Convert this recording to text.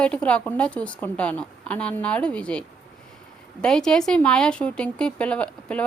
బయటకు రాకుండా చూసుకుంటాను అని అన్నాడు విజయ్. దయచేసి మాయా షూటింగ్కి పిలవ.